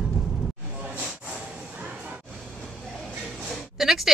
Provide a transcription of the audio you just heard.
The next day